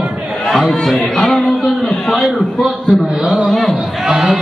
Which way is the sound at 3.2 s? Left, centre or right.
Right.